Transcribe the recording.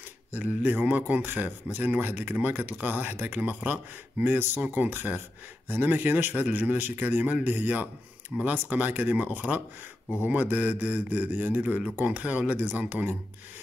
اللي هما contraires. مثلا واحد الكلمة كتلقاها حدا كلمة أخرى mais sont contraires. هنا ما كايناش في هذه الجملة شي كلمة اللي هي ملاصقه مع كلمة أخرى وهما des يعني le contraire ولا des antonymes.